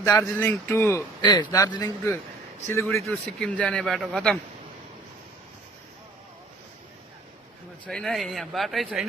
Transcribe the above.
Darjeeling to Siliguri to Sikkim जाने बाटो खतम। छैन, यहाँ बाटै छैन।